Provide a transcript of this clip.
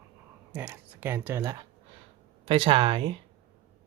เนี่ยสแกนเจอแล้ว ไฟฉาย